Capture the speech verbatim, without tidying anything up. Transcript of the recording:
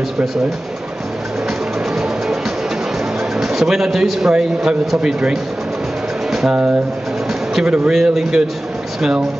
Espresso. So when I do spray over the top of your drink, uh, give it a really good smell.